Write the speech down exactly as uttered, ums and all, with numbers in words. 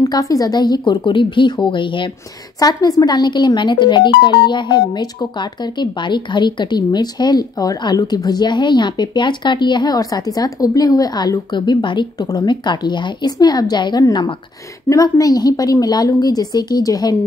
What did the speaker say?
काफ़ी ज़्यादा ये कुरकुरी भी हो गई है। साथ में इसमें डालने के लिए मैंने तो रेडी कर लिया है मिर्च को काट करके, बारीक हरी कटी मिर्च है और आलू की भुजिया है। यहाँ पे प्याज काट लिया है और साथ ही साथ उबले हुए आलू को भी बारीक टुकड़ों में काट लिया है। इसमें अब जाएगा नमक। नमक मैं यहीं पर ही मिला लूँगी, जिससे कि जो है।